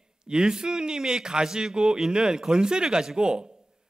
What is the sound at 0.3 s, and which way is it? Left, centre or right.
A man's voice, centre.